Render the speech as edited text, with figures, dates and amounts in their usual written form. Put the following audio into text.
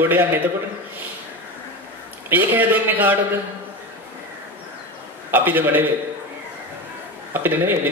ගොඩ යන්නේ එතකොට. ඒක හැදෙන්නේ කාටද? අපිටම නෙවෙයි. අපිට නෙවෙයි.